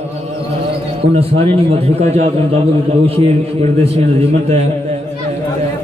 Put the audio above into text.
انہاں سارے نی متفقہ چاہت مطابق ایک دو شعر پردیسیاں نی ضمن ہے۔